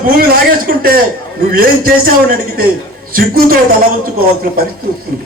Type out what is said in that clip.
భూమి లాగేసుకుంటే నువ్వేం చేశావని అడిగితే సిగ్గుతో తల వంచుకోవాల్సిన పరిస్థితి వస్తుంది.